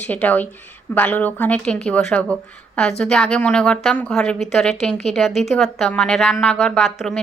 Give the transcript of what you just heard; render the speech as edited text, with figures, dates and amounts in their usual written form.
সেটা ওই বালুর ওখানে ট্যাঙ্কি বসাবো। আর যদি আগে মনে করতাম ঘরের ভিতরে ট্যাঙ্কিটা দিতে পারতাম, মানে রান্নাঘর বাথরুমের।